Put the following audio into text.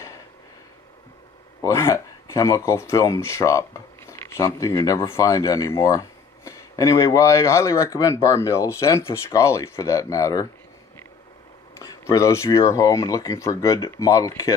Chemical film shop. Something you never find anymore. Anyway, well, I highly recommend Bar Mills and Faskally for that matter. For those of you who are home and looking for good model kit.